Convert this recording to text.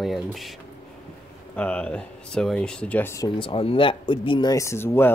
So any suggestions on that would be nice as well.